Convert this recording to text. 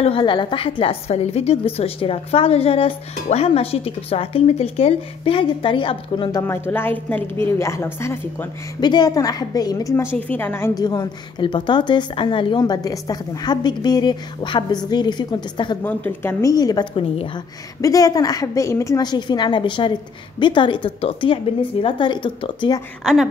هلا لتحت لاسفل الفيديو كبسوا اشتراك، فعلوا الجرس، واهم شيء تكبسوا على كلمة الكل. بهيدي الطريقة بتكونوا انضميتوا لعائلتنا الكبيرة، ويا أهلا وسهلا فيكم. بداية أحبائي مثل ما شايفين أنا عندي هون البطاطس، أنا اليوم بدي استخدم حبه كبيرة وحبه صغيرة، فيكم تستخدموا أنتم الكمية اللي بدكم إياها. بداية أحبائي مثل ما شايفين أنا بشرت بطريقة التقطيع. بالنسبة لطريقه التقطيع أنا.